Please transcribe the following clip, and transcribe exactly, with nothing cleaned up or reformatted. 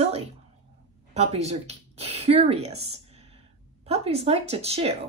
Silly. Puppies are curious. Puppies like to chew.